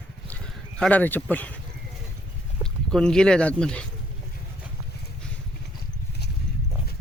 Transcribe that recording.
काढा रे चप्पल. कोण गेले आहेत आतमध्ये?